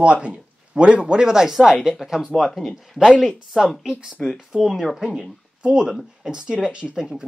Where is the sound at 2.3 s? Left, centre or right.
Centre.